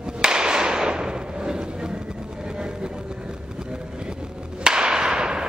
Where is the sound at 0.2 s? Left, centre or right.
Centre.